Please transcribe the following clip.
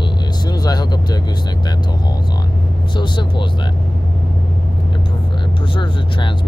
As soon as I hook up to a gooseneck, that tow haul's on. So simple as that. It preserves your transmission.